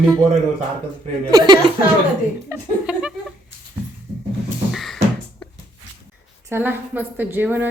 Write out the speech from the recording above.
पोरांवर सारखंच प्रेम आहे. चला, मस्त जेवण.